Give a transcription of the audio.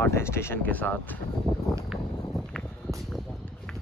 है स्टेशन के साथ।